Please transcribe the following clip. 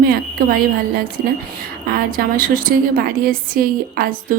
একেবারেই ভালো লাগছে না। আর জামাই ষষ্ঠী থেকে বাড়ি এসেছি এই আজ।